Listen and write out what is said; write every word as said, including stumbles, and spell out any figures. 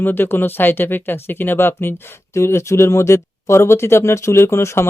মধ্যে কোনো side effect আছে কিনা বা আপনি চুলের মধ্যে পরবর্তীতে আপনার চুলের কোনো সমস্যা।